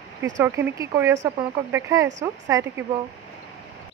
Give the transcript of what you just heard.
পিছৰখিনি কি কৰি আছোঁ আপোনালোকক দেখাই আছোঁ, চাই থাকিব।